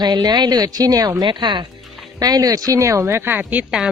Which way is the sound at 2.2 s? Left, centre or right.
Right.